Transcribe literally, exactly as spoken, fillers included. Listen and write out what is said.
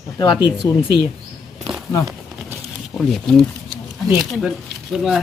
แต่ว่าติดศูนย์สี่ เนาะ โอ้เหลียกมัน เด็ก เพิ่นเพิ่นว่า